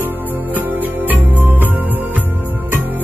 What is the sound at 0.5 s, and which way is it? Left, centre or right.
Music, right.